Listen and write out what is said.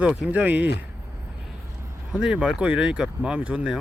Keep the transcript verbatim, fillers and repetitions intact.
굉장히 하늘이 맑고 이러니까 마음이 좋네요.